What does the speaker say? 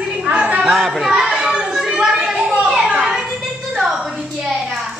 Apre. Non si guarda in bocca. Avete detto dopo di chi era.